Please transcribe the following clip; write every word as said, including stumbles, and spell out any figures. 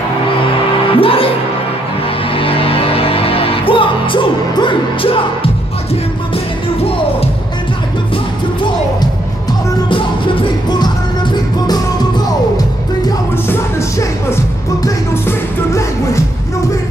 Ready? One, two, three, jump! I am a man in war, and I am fighting for all of the broken people, all of the people all over the world. They always try to shame us, but they don't speak the language. You know,